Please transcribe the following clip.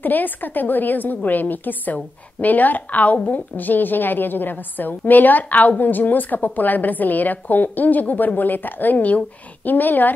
Três categorias no Grammy, que são Melhor Álbum de Engenharia de Gravação, Melhor Álbum de Música Popular Brasileira com Índigo Borboleta Anil e Melhor